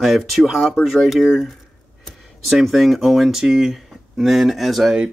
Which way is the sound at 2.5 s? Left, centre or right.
Centre.